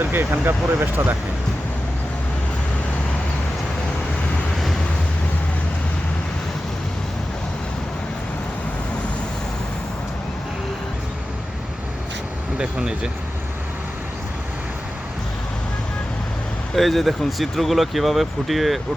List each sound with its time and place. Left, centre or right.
0.0 s speech: right
4.5 s vehicle: centre
12.5 s speech: centre
16.7 s speech: centre